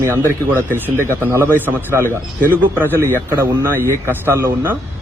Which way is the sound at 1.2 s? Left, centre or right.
Right.